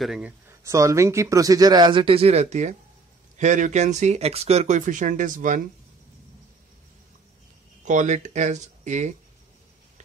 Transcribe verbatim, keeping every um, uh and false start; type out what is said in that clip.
करेंगे। Solving की procedure as it is ही रहती है। Here you can see x square coefficient is one, call it as a.